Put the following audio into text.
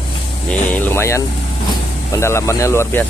Ini lumayan pendalamannya luar biasa.